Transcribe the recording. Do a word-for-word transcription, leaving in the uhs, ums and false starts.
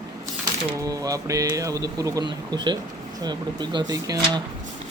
તો આપણે આ બધું પૂરું કરી નાખ્યું છે. હવે આપણે ભેગા થઈ ગયા.